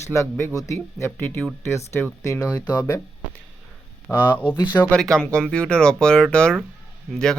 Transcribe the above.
লাগবে গতি, অ্যাপটিটিউড টেস্টে উত্তীর্ণ হইতে হবে। অফিস সহকারী cum computer operator.